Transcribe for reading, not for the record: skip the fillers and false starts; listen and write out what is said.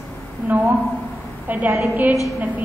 No. Delicate, Nafees.